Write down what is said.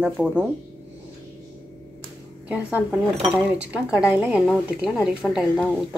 போதும். Case on பண்ணி ஒரு கடாயை வச்சுக்கலாம். கடாயில் எண்ணெய் ஊற்றிக்கலாம். நான் ரீஃபண்ட் ஆயில் தான் ஊற்ற.